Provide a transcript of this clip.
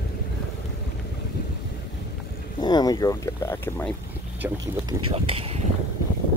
And we go get back in my junky looking truck.